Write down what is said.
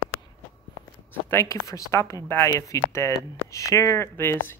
So thank you for stopping by if you did. Share this.